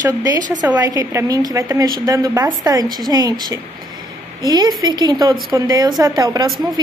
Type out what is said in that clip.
Deixa seu like aí pra mim, que vai estar me ajudando bastante, gente. E fiquem todos com Deus, até o próximo vídeo.